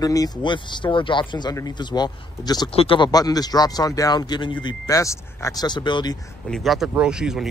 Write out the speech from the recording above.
Underneath with storage options underneath as well. With just a click of a button, this drops on down, giving you the best accessibility when you've got the groceries, when you